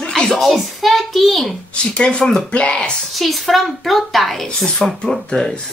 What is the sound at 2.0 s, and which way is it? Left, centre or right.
Speech, left.